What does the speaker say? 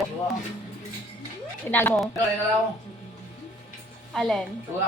Tinag mo. Alin?